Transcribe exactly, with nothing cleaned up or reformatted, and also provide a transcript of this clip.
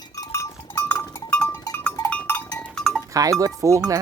ขายเบิดฝูงนะ